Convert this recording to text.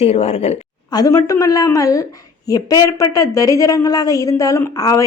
சேருவார்கள். அது மட்டுமல்லாமல் எப்பேற்பட்ட தரித்திரங்களாக இருந்தாலும் அவை